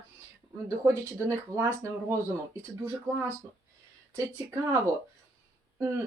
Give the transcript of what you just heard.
доходячи до них власним розумом. І це дуже класно. Це цікаво.